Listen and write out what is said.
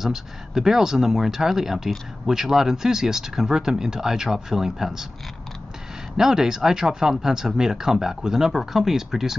The barrels in them were entirely empty, which allowed enthusiasts to convert them into eyedrop filling pens. Nowadays, eyedrop fountain pens have made a comeback, with a number of companies producing